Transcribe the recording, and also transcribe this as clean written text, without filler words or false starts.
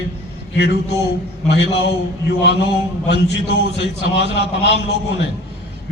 ખેડૂતો, મહિલાઓ, યુવાનો, વંચિતો સહિત સમાજના તમામ લોકોને.